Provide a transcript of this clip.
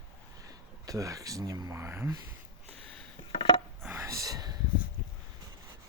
Так, знімаємо. Ось.